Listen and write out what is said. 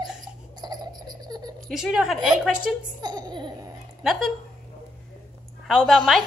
You sure you don't have any questions? Nothing? How about my